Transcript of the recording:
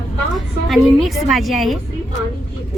आणि मिक्स भाजी आहे.